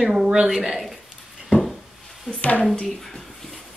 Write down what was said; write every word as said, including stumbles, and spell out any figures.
Really big. The seven deep.